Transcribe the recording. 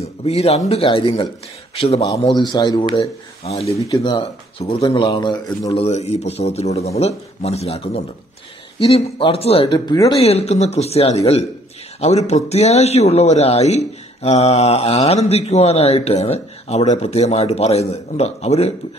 അപ്പോൾ ഈ രണ്ട് കാര്യങ്ങൾ വിശുദ്ധ മാമോദീസായിലൂടെ ലഭിക്കുന്ന സുഹൃത്തങ്ങളാണ് എന്നുള്ളത് ഈ പുസ്തകത്തിലൂടെ നമ്മൾ മനസ്സിലാക്കുന്നുണ്ട്. ഇനി അടുത്തതായിട്ട് പീഡയേൽക്കുന്ന ക്രിസ്ത്യാനികൾ അവർ പ്രത്യാശയുള്ളവരായി ആനന്ദിക്കുവാനായിട്ടാണ് അവിടെ പ്രത്യേകമായിട്ട് പറയുന്നത്. ഉണ്ടോ? അവർ